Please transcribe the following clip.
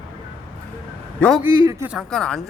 여기 이렇게 잠깐 앉아.